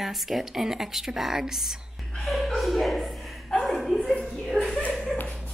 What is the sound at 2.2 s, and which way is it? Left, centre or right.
Speech, centre.